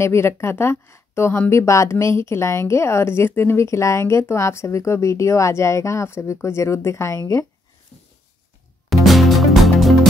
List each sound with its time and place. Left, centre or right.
0.0 s speech: left
8.9 s music: centre